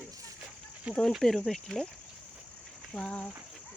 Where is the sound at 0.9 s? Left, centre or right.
Centre.